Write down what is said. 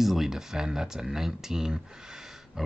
Easily defend. That's a 19.